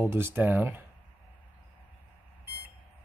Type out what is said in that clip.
Hold this down.